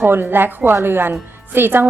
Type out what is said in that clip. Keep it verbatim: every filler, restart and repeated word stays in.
คนและครัวเรือน สี่ จัง